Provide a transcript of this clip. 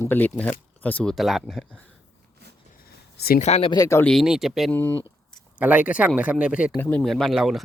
ผลิตนะครับ เข้าสู่ตลาดนะฮะ สินค้าในประเทศเกาหลีนี่จะเป็น อะไรก็ช่างนะครับ ในประเทศนะไม่เหมือนบ้านเรานะครับ